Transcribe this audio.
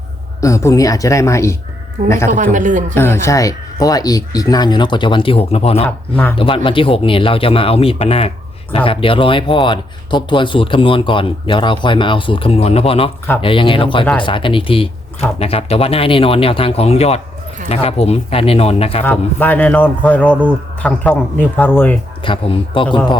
เออพรุ่งนี้อาจจะได้มาอีก นะครับ ไม่ก็วันมะรืนใช่ไหมคะ เออใช่ เพราะว่าอีกนานอยู่เนาะกว่าจะวันที่6นะพ่อเนาะ ครับนาน แต่วันที่6เนี่ยเราจะมาเอามีดปะนาคนะครับ เดี๋ยวรอให้พ่อทบทวนสูตรคำนวณก่อนเดี๋ยวเราค่อยมาเอาสูตรคำนวณนะพ่อเนาะ ครับ เดี๋ยวยังไงเราคอยปรึกษากันอีกที ครับ นะครับแต่ว่าได้แน่นอนแนวทางของยอดนะครับผมได้แน่นอนนะครับผม ได้แน่นอนคอยรอดูทางช่องนิวพารวย ครับผมพ่อคุณพ่อ